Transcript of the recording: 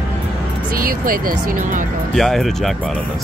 So you played this, you know how it goes. Yeah, I hit a jackpot on this.